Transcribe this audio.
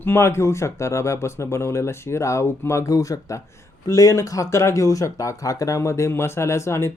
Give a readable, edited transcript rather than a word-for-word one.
उपमा घेऊ शकता, रव्यापासून बनवलेला शिरा उपमा घेऊ शकता. प्लेन खाकरा घेऊ शकता. खाकऱ्यामध्ये मसाल्याचं आणि